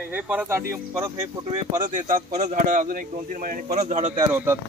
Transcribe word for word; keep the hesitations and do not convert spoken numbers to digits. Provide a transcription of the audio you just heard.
हे परत आधी परत हे फुटवे परत येतात, परत झाडं अजून एक दोन तीन महिन्यांनी परत झाडं तयार होतात.